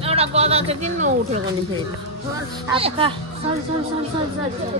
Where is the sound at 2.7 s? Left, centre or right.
Centre.